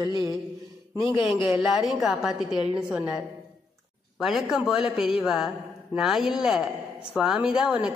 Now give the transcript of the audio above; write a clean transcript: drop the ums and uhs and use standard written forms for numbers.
சொல்லி நீங்கள் எங்கள் எல்லாரையும் காப்பாத்திட்டேன்னு சொன்னார். வழக்கம் போல பெரியவா, நான் இல்லை, சுவாமி தான் உன்னை.